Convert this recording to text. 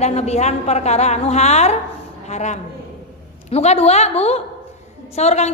Nebihan perkara anu haram. Nu kadua, Bu, saur Kang.